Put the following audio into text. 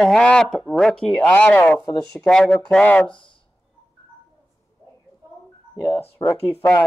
Happ, rookie auto for the Chicago Cubs. Yes, rookie.